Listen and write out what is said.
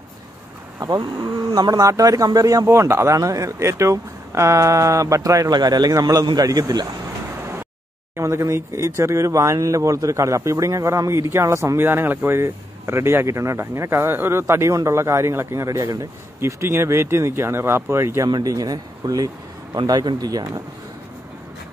അപ്പം നമ്മുടെ നാട്ടുകാർ കമ്പയർ ചെയ്യാൻ പോകണ്ട, അതാണ് ഏറ്റവും ബെറ്ററായിട്ടുള്ള കാര്യം. അല്ലെങ്കിൽ നമ്മളൊന്നും കഴിക്കത്തില്ല. വന്നിരിക്കുന്ന ഈ ചെറിയൊരു വാനിലെ പോലത്തെ ഒരു കടൽ. അപ്പോൾ ഇവിടെ ഇങ്ങനെ കുറേ നമുക്ക് ഇരിക്കാനുള്ള സംവിധാനങ്ങളൊക്കെ ഒരു റെഡിയാക്കിയിട്ടുണ്ട് കേട്ടോ. ഇങ്ങനെ ഒരു തടി കൊണ്ടുള്ള കാര്യങ്ങളൊക്കെ ഇങ്ങനെ റെഡിയാക്കിയിട്ടുണ്ട്. ഗിഫ്റ്റ് ഇങ്ങനെ വെയിറ്റ് ചെയ്ത് നിൽക്കുകയാണ്, റാപ്പ് കഴിക്കാൻ വേണ്ടി ഇങ്ങനെ പുള്ളി ഉണ്ടാക്കിക്കൊണ്ടിരിക്കുകയാണ്.